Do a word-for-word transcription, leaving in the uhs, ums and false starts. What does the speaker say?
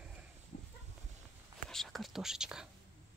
Наша картошечка.